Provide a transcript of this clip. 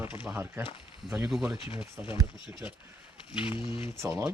Pod blacharkę. Za niedługo lecimy, wstawiamy poszycie. I co? No.